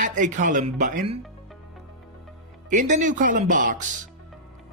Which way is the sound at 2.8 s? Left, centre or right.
Right.